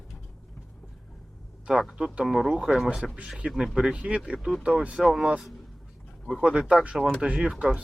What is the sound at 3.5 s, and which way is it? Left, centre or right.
Speech, centre.